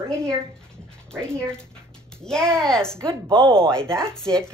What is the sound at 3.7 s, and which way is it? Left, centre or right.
Speech, centre.